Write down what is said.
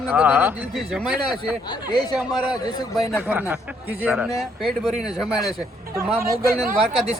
બધાને દિલથી જમાડ્યા છે. એ છે અમારા જયસુખભાઈના ઘરના કે જે અમને પેટ ભરીને જમાડે છે. તો મા મોગલને દ્વારકાધીશ.